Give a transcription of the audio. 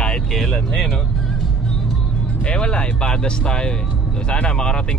Kahit kailan. Eh, no? Eh wala eh, badas tayo eh. So sana makarating.